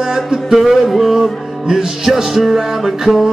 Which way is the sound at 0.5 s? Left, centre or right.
Centre.